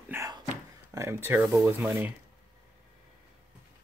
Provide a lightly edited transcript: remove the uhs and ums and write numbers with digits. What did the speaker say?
Now. I am terrible with money.